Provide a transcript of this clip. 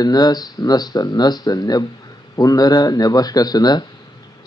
Nas, nastan, nastan ne bunlara ne başkasına.